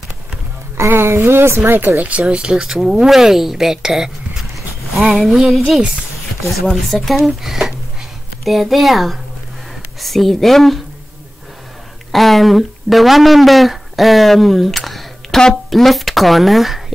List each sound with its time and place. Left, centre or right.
0.7 s a sound: right
1.6 s speech: right
2.0 s speech: right; by 5.8 s centre
6.9 s speech: centre
12.1 s speech: centre